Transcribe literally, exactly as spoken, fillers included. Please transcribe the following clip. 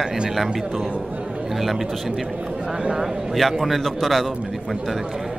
En el ámbito, en el ámbito científico. Ajá, Ya con el doctorado me di cuenta de que